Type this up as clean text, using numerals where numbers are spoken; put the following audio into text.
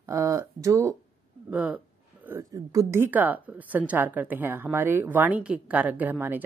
जो बुद्धि का संचार करते हैं, हमारे वाणी के कारक ग्रह माने।